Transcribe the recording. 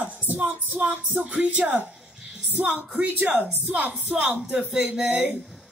Swamp, swamp, so creature. Swamp creature, swamp, swamp, de Feme.